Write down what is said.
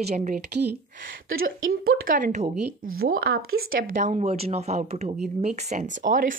Generate की, तो जो इनपुट करंट होगी वो आपकी step down version of output होगी। Make sense? और if